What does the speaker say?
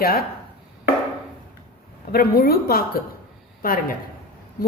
அப்புறம் முழு பாக்கு பாருங்க.